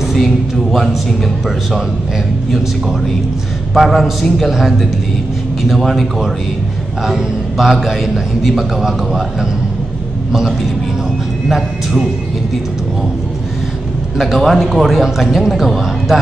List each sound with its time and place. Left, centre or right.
0.1 s a man's voice: centre
3.7 s a man's voice: centre
11.4 s a man's voice: centre
14.1 s a man's voice: centre